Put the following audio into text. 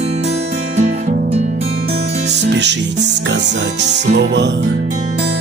Спішіть сказать слова.